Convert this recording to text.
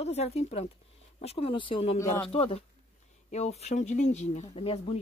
Todas elas têm planta. Mas como eu não sei o nome delas todas, eu chamo de lindinha, das minhas bonitinhas.